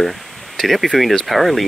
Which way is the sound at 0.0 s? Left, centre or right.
Centre.